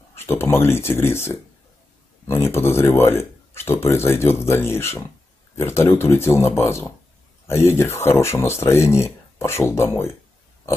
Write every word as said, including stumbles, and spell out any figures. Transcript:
что помогли тигрице, но не подозревали, что произойдет в дальнейшем. Вертолет улетел на базу, а егерь в хорошем настроении пошел домой.